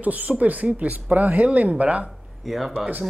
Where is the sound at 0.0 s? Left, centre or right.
Right.